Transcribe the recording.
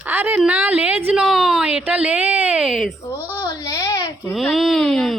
আরে না, লেজ নয়, এটা লেস। ও লে। হুম।